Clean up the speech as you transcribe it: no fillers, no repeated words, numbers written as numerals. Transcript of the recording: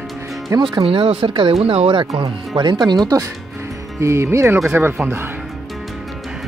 Hemos caminado cerca de una hora con 40 minutos y miren lo que se ve al fondo.